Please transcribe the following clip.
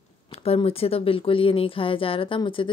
पर मुझसे तो बिल्कुल ये नहीं खाया जा रहा था, मुझसे तो।